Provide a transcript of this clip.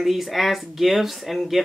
These as gifts and give